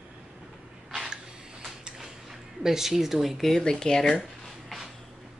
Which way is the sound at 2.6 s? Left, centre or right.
Centre.